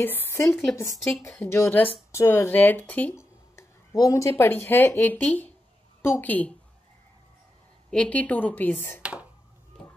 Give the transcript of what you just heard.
Silk lipstick जो rust red थी वो मुझे पड़ी है 82 की, 82 रुपीज़।